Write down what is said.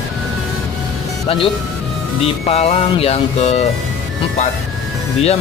Lanjut di palang yang keempat, dia